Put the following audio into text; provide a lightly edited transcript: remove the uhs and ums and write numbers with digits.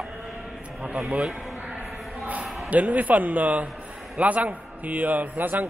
Hoàn toàn mới. Đến với phần la răng thì la răng.